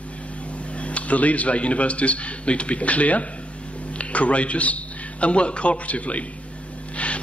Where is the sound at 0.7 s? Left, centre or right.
Left.